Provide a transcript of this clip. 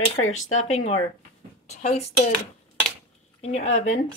Ready for your stuffing or toasted in your oven.